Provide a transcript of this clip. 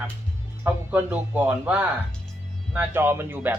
เข้า Google ดูก่อนว่า หน้าจอมันอยู่แบบ